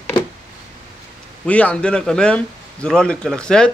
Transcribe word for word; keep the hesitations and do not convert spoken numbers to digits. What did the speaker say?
وعندنا كمان زرار للكلاكسات.